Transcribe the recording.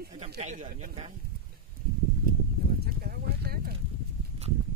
Cầm cây gần như cái. Nhưng mà chắc cái đó quá sát rồi.